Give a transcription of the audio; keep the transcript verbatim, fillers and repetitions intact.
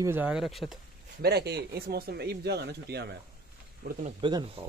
जाएगा रक्षित। मेरा के इस मौसम में इब जागा ना छुट्टियां में और इतना बेगन पाओ।